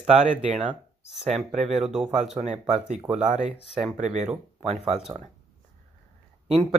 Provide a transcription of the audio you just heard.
Prestare دینا، sempre vero، دو falso نیں۔ Particolare، sempre vero، پنج falso نیں۔ In